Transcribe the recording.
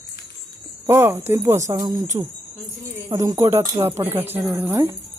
పో తినిపో, సగం ఉంచు. అది ఇంకోటి వస్తుంది, అప్పటికి వచ్చినట్టు పెడదామా.